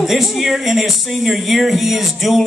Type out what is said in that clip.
This year, in his senior year, he is dual.